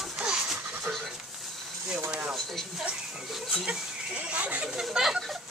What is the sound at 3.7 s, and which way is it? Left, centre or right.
Goat, right.